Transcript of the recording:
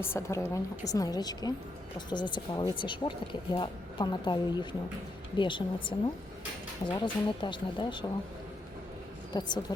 50 гривень знижечки. Просто зацікавили ці шортики. Я пам'ятаю їхню бешену ціну. Зараз вони теж не дешево. 500.